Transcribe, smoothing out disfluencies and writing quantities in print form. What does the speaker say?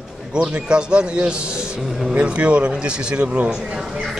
Горный козлан есть, мельхиором, индийское серебро.